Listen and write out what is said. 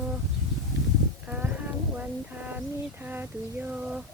Ahaṃ vandāmi dhātuyo,